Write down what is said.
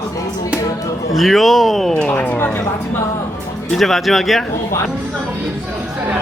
이요. 이제 마지막이야?